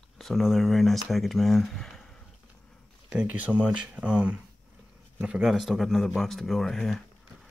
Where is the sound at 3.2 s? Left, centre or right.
Right; by 7.5 s centre.